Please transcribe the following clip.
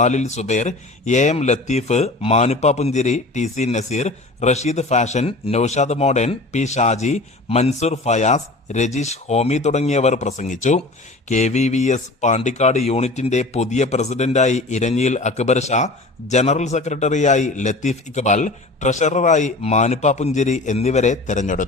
Alil Zubair, AM Latheef, Manuppa Punchiri, TC Naseer, Rasheed fashion, Naushad modern, P Shaji, Mansoor Fayas, Rajeesh Homi തുടങ്ങിയവർ പ്രസംഗിച്ചു. KVVS Pandikkad യൂണിറ്റിന്റെ പുതിയ പ്രസിഡന്റായി ഇരഞ്ഞിയിൽ Akbar Shah, general സെക്രട്ടറിയായി ലത്തീഫ് ഇക്ബാൽ, ട്രഷററായി മാനുപ്പ പുഞ്ചിരി എന്നിവരെ തെരഞ്ഞെടുത്തു.